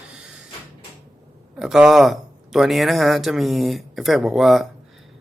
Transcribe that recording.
แล้วก็ตัวนี้นะฮะ จะมีเอฟเฟกบอกว่า